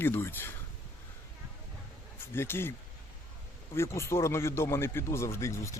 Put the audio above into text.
Ідуть. В яку сторону від дому не піду, завжди їх зустріну.